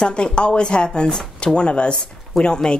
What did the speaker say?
Something always happens to one of us. We don't make.